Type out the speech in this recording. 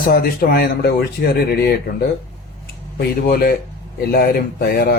സ്വാദിഷ്ടമായ നമ്മുടെ ഒഴിച്ചുകറി റെഡി ആയിട്ടുണ്ട്. അപ്പോൾ ഇതുപോലെ എല്ലാവരും തയ്യാറാ.